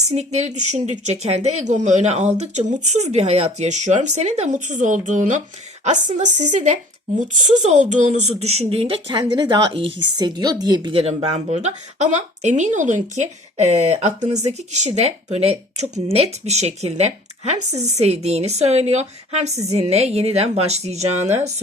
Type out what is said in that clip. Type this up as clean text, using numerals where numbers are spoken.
Sinikleri düşündükçe, kendi egomu öne aldıkça mutsuz bir hayat yaşıyorum. Senin de mutsuz olduğunu, aslında sizi de mutsuz olduğunuzu düşündüğünde kendini daha iyi hissediyor diyebilirim ben burada. Ama emin olun ki aklınızdaki kişi de böyle çok net bir şekilde hem sizi sevdiğini söylüyor hem sizinle yeniden başlayacağını.